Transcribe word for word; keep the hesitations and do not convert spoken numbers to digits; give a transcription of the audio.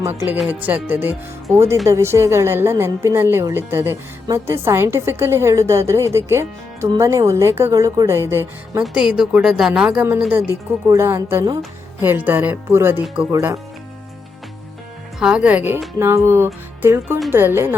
ಮಕ್ಕಳಿಗೆ ಹೆಚ್ಚಾಗ್ತದೆ, ಓದಿದ್ದ ವಿಷಯಗಳೆಲ್ಲ ನೆನಪಿನಲ್ಲಿ ಉಳಿತದೆ. ಮತ್ತು ಸೈಂಟಿಫಿಕಲಿ ಹೇಳುವುದಾದರೆ ಇದಕ್ಕೆ ತುಂಬಾ ಉಲ್ಲೇಖಗಳು ಕೂಡ ಇದೆ. ಮತ್ತು ಇದು ಕೂಡ ಧನಾಗಮನದ ದಿಕ್ಕು ಕೂಡ ಅಂತಲೂ ಹೇಳ್ತಾರೆ, ಪೂರ್ವ ದಿಕ್ಕು ಕೂಡ. ಹಾಗಾಗಿ ನಾವು ತಿಳ್ಕೊಂಡ್ರಲ್ಲೇ.